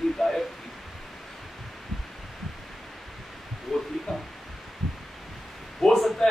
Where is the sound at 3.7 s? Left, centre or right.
Centre.